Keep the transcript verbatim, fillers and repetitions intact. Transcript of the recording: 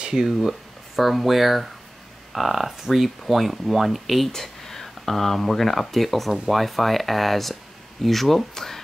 To firmware uh, three point one eight. Um, we're gonna update over Wi-Fi as usual.